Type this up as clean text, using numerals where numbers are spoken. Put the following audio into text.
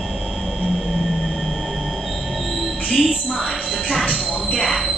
Please mind the platform gap.